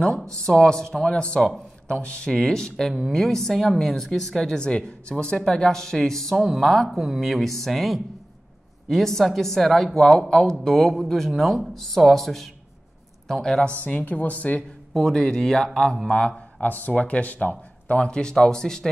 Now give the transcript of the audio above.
Não sócios. Então, olha só. Então, X é 1.100 a menos. O que isso quer dizer? Se você pegar X e somar com 1.100, isso aqui será igual ao dobro dos não sócios. Então, era assim que você poderia armar a sua questão. Então, aqui está o sistema.